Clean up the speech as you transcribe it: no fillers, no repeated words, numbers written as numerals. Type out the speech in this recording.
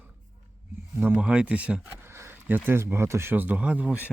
Намагайтеся. Я теж багато що здогадувався.